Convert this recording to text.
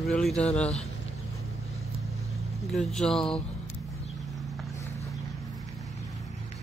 Really done a good job.